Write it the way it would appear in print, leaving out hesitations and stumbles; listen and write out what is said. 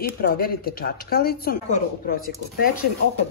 I provjerite čačkalicom. Koru u prosjeku pečem oko